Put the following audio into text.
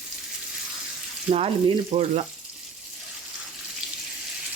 4 மீன் போடலாம்.